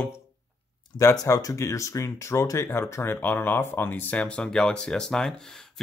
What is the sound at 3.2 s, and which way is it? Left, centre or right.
Speech, left.